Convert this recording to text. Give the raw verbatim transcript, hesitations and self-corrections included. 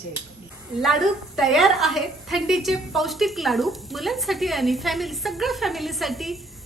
लाडू तयार आहेत. थंडीचे पौष्टिक लाडू मुलांसाठी आणि फॅमिली, सगळ्या फॅमिलीसाठी.